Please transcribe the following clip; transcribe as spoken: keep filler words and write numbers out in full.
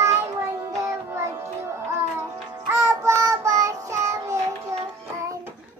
I wonder what you are. Above.